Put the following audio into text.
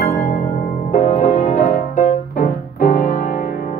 (no speech)